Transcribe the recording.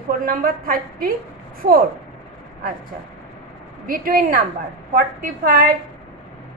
Four number 34। আচ্ছা, between number 45।